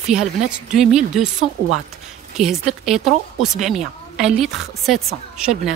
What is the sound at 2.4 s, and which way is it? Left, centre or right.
A woman's voice, centre.